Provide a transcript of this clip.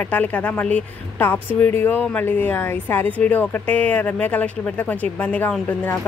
పెట్టాలి కదా, మళ్ళీ టాప్స్ వీడియో మళ్ళీ ఈ శారీస్ వీడియో ఒకటే రమ్య కలెక్షన్ పెడితే కొంచెం ఇబ్బందిగా ఉంటుంది నాకు.